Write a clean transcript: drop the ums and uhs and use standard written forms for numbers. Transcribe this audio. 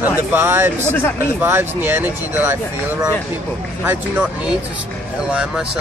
And the vibes, What does that mean? And the vibes and the energy that I feel around people. I do not need to align myself.